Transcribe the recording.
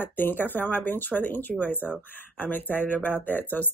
I think I found my bench for the entryway, so I'm excited about that. So